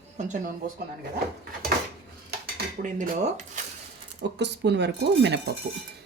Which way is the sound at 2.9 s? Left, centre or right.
Right.